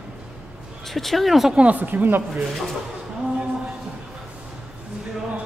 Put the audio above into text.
최채연이랑 섞어놨어. 기분 나쁘게. 아, 진짜.